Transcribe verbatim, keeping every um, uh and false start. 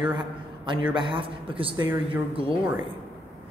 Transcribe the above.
your, on your behalf because they are your glory.